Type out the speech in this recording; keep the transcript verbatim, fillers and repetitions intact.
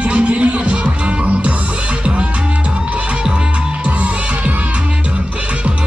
Calculator.